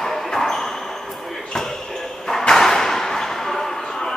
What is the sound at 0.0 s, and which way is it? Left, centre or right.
Basketball bounce, centre.